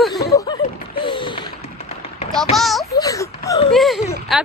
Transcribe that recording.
Go Bulls!